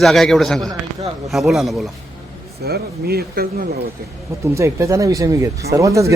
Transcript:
जागा आहे केवढं सांगा. हा, बोला ना, बोला. सर, मी एकटाच ना लावत आहे. मग तुमचा एकट्याचा नाही विषय मी घेत, सर्वांचाच.